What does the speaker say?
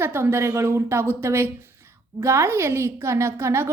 ತೊಂದರೆಗಳು ಉಂಟಾಗುತ್ತವೆ. ಗಾಳಿಯಲ್ಲಿ ಕಣಗಳು.